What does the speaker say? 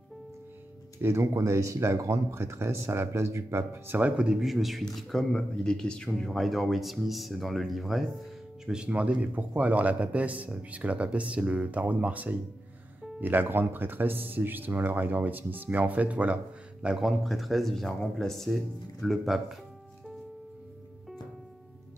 Et donc on a ici la grande prêtresse à la place du pape. C'est vrai qu'au début je me suis dit, comme il est question du Rider-Waite-Smith dans le livret, je me suis demandé mais pourquoi alors la papesse? Puisque la papesse c'est le tarot de Marseille. Et la grande prêtresse c'est justement le Rider-Waite-Smith. Mais en fait voilà, la grande prêtresse vient remplacer le pape.